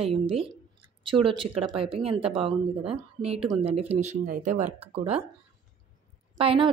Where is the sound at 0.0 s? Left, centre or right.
Right.